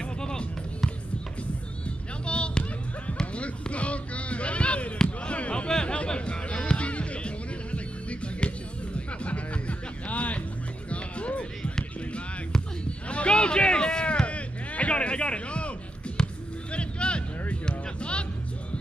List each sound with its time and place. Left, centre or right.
0.0 s music: left
3.3 s a sound: left
5.2 s basketball bounce: left
5.7 s a sound: centre
6.0 s music: left
10.9 s basketball bounce: left
13.1 s a sound: left
16.2 s basketball bounce: centre
16.7 s music: left